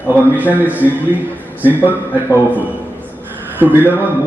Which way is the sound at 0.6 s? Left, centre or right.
Right.